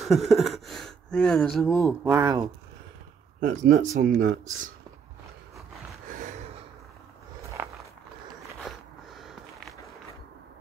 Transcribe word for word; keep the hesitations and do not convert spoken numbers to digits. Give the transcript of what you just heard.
Yeah, there's them all. Wow. That's nuts on nuts.